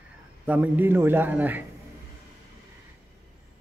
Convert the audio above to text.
Và mình đi lùi lại này.